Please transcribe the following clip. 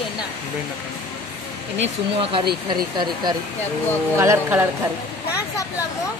Ini semua kari, kari, kari, kari. Color, color kari. நான் சாப்பிடலாமோ?